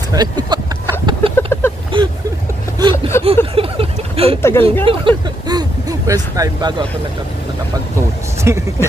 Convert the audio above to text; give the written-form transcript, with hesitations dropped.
Ang tagal nga. First time bago ako nakapag-coach.